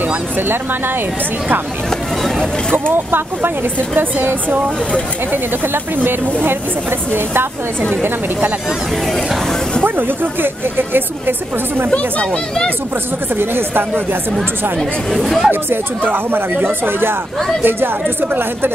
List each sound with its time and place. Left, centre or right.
0.4 s speech: right
1.9 s a sound: centre
2.7 s speech: right
5.3 s speech: right
9.8 s speech: right
11.9 s speech: left
13.4 s speech: right
14.8 s speech: centre
15.7 s speech: right